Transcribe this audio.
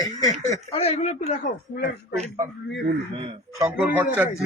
আরে এগুলো একটু দেখো, ফুলের। শঙ্কর ভট্টাচার্য।